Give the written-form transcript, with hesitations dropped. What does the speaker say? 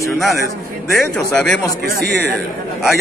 De hecho, sabemos que sí hay.